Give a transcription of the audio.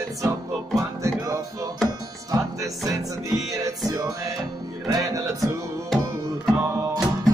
Zoppo, quanto è goffo, sbatte senza direzione, il re dell'azzurro.